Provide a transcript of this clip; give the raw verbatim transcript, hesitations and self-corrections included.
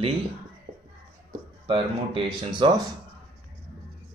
Permutations of.